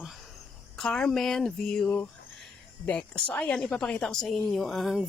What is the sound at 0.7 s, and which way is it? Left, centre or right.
Speech, centre.